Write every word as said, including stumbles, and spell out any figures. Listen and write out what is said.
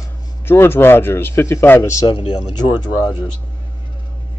George Rogers, fifty-five of seventy on the George Rogers.